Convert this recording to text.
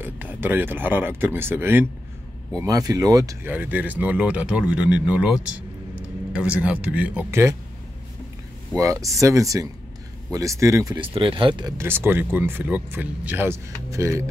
درجة الحرارة أكثر من 70 وما في load، يعني there is no load at all، we don't need no load، everything have to be okay. و seven thing، وال steering في ال straight ahead، الدريسكون يكون في الوقت في الجهاز في.